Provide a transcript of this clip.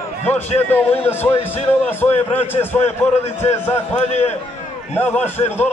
Još jednom u ime svojih sinova, svoje braće, svoje porodice zahvaljuje na vašem dolasku.